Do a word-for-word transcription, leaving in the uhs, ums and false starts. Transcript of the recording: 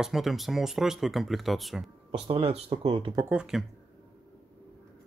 Посмотрим само устройство и комплектацию. Поставляется в такой вот упаковке.